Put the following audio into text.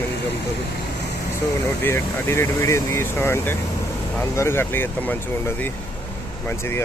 చంపుతారు. సో నువ్వు delete video ఎందుకు చేసినావు అంటే అందరూ అట్లా చేస్తే మంచిగా ఉండదు, మంచిది.